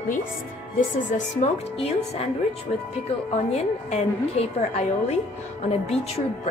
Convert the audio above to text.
Least, this is a smoked eel sandwich with pickled onion and caper aioli on a beetroot bread.